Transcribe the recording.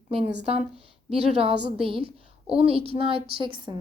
Gitmenizden biri razı değil. Onu ikna edeceksiniz.